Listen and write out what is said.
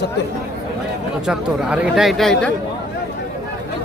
75। আর এটা এটা এটা?